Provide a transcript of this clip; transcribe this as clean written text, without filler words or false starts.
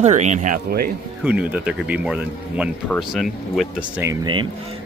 Anne Hathaway, who knew that there could be more than one person with the same name?